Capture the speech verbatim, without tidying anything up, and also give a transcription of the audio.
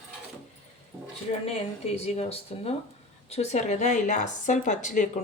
చూడండి ఎంత ఈజీగా వస్తుందో. చూసారు కదా, ఇలా అస్సలు పచ్చి లేకుండా.